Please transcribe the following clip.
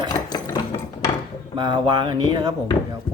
มาวางอันนี้นะครับผมเดี๋ยว